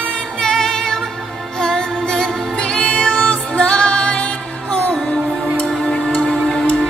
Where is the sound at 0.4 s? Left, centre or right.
Centre; by 4.9 s left.